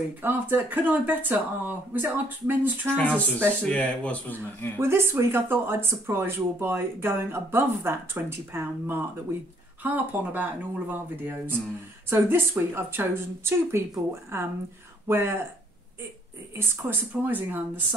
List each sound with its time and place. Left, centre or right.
0.2 s speech: right
3.0 s speech: centre
4.7 s speech: right
16.5 s speech: right